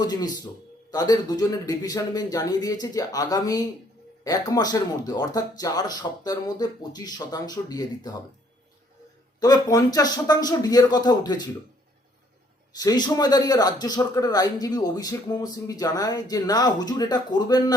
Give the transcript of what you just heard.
মিশ্র, তাদের দুজনের division bench জানিয়ে দিয়েছে যে আগামী এক মাসের মধ্যে, অর্থাৎ 4 সপ্তাহের মধ্যে 25% ডিএ দিতে হবে। তবে 50% ডিএর কথা উঠেছিল। সেই সময় দাঁড়িয়ে রাজ্য সরকারের আইনজীবী অভিষেক মনু সিংভি জানায় যে না হুজুর, এটা করবেন না।